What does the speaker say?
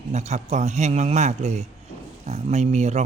นะครับ ก็แห้งมาก ๆเลย ไม่มีร่อง